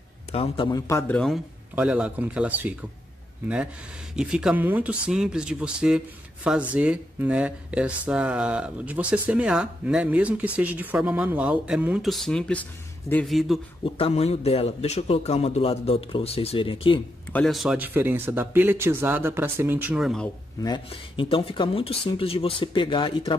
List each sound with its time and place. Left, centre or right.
0.3 s speech: left; by 2.8 s centre
4.2 s speech: centre
13.8 s a man's voice: left
17.3 s speech: centre
20.6 s a man's voice: left